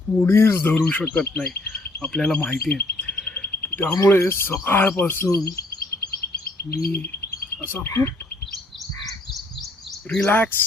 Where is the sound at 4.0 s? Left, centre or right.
Left.